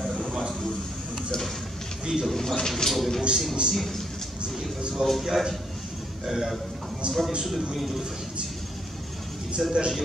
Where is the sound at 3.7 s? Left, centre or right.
Centre.